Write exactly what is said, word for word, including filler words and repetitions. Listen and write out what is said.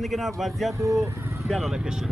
دیگه وضعیت و بیا لالا پیش.